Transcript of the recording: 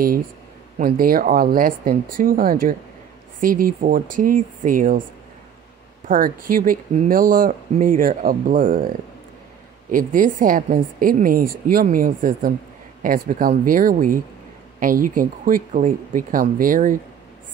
AIDS when there are less than 200 CD4 T cells per cubic millimeter of blood. If this happens, it means your immune system has become very weak and you can quickly become very